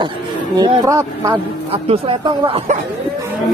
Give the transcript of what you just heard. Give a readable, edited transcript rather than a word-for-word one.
Nyiprat, adus letong, Pak.